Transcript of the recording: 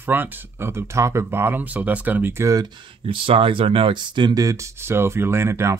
Front of the top and bottom, so that's going to be good. Your sides are now extended, so if you're laying it down